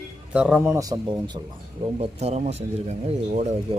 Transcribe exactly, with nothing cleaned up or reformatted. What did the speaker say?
தரமான சம்பவம்னு சொல்லலாம். ரொம்ப தரமாக செஞ்சுருக்காங்க. இது ஓட வைக்க.